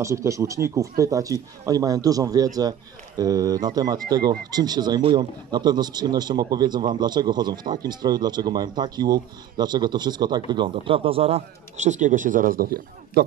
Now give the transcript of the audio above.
Naszych też łuczników, pytać ich. Oni mają dużą wiedzę na temat tego, czym się zajmują. Na pewno z przyjemnością opowiedzą wam, dlaczego chodzą w takim stroju, dlaczego mają taki łuk, dlaczego to wszystko tak wygląda. Prawda, Zara? Wszystkiego się zaraz dowiemy. Do